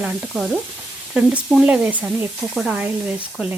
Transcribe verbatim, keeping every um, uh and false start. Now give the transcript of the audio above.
అంటుకోదు. రెండు స్పూన్లే వేసాను, ఎక్కువ కూడా ఆయిల్ వేసుకోలేదు.